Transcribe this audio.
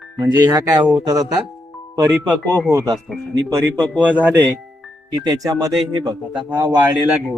म्हणजे ह्या काय होतात आता? परिपक्व होत असतात. आणि परिपक्व झाले की त्याच्यामध्ये हे बघ, आता हा वाळलेला घेऊ.